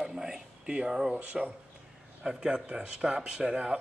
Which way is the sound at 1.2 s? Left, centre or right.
Right.